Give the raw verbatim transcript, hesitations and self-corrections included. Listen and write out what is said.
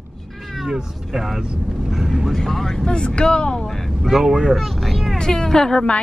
Yes, has. Let's go. Go where? To Her mind.